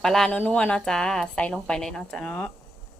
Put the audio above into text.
ปลาร้านัวๆ เนาะจ้า ใส่ลงไปเลยเนาะจ้าเนาะ